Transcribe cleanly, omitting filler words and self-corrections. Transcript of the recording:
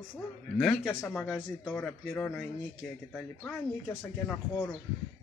Ναι. Νίκιασα μαγαζί τώρα, πληρώνω ενοίκια και τα λοιπά. Νίκιασα και ένα χώρο.